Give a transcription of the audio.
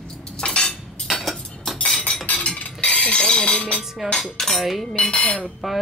បងប្អូនថ្ងៃនេះមានស្ងោរជ្រក់ត្រីមានឆាល្ពៅ។